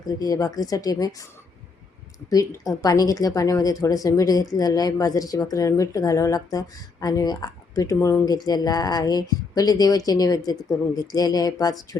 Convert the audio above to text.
भाकरीसाठी मी पीठ पाणी घेतलं, पाण्यामध्ये थोडंसं मीठ घेतलेलं आहे. बाजरीच्या भाकरीला मीठ घालावं लागतं आणि पीठ मळून घेतलेलं आहे. पहिले देवाचे नैवेद्य करून घेतलेले आहे. 5.